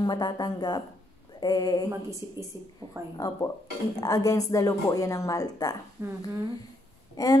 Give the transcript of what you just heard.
Matatanggap, eh, Mag-isip-isip po kayo. Opo, against the law po yan ng Malta. And